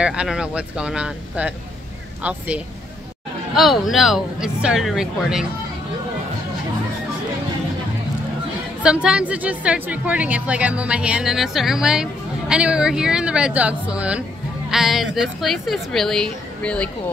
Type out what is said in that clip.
I don't know what's going on, but I'll see. Oh no, it started recording. Sometimes it just starts recording if like I move my hand in a certain way. Anyway, we're here in the Red Dog Saloon, and this place is really, really cool.